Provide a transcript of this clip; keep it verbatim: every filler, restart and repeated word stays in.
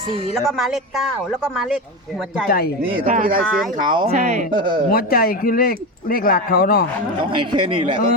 สี่แล้วก็มาเลขเก้าแล้วก็มาเลขหัวใจ ใจ นี่ต้องมีลายเซ็นเขา ใช่ หัวใจคือเลขเลขหลักเขาเนาะ เขาให้แค่นี้แหละ